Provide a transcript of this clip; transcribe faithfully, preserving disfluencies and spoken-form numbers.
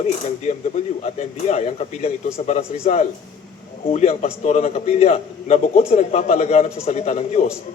Ng D M W at N B I ang kapilyang ito sa Baras, Rizal. Huli ang pastora ng kapilya na bukod sa nagpapalaganap sa salita ng Diyos,